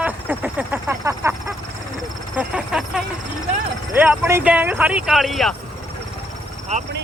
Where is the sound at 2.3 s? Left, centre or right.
Centre.